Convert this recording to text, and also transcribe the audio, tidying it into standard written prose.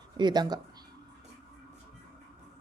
ఈ విధంగా.